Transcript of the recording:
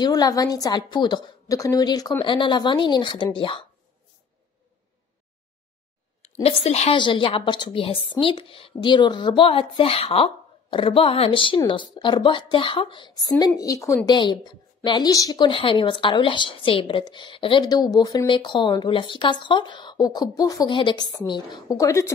ديروا la vanille تاع البودر. دوك نوري لكم أنا la vanille اللي نخدم بيها. نفس الحاجة اللي عبرتوا بها السميد، ديروا الربع تاعها، الربع ماشي النص، الربع تاعها سمن يكون دايب، معليش يكون حامي، ما تقرعولهش حتى يبرد، غير دوبوه في ال micro-ondes ولا في كاسرول وكبوه فوق هذاك السميد وقعدوا.